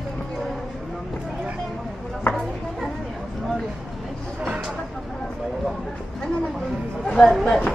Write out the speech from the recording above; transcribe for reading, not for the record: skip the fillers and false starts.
But.